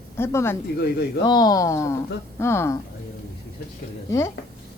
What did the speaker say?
해보면 이거. 어. 챕터? 어. 아유, 솔직히 해야지. 예?